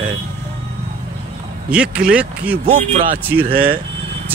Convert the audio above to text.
ये किले की वो प्राचीर है।